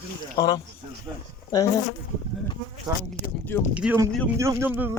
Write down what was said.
Anam. Tamam gidiyorum gidiyorum gidiyorum gidiyorum gidiyorum gidiyorum.